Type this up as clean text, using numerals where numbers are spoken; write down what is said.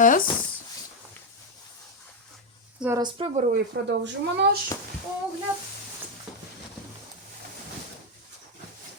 S. Зараз приберу і продовжимо наш огляд.